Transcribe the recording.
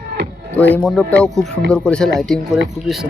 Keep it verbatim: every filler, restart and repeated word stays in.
তো এই মণ্ডপটাও খুব সুন্দর করেছে, লাইটিং করে খুবই।